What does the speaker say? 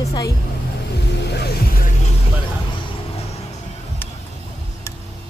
Ahí.